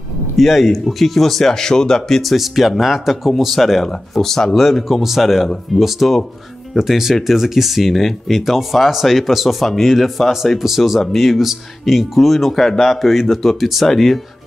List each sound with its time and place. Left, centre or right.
0.4 s speech: centre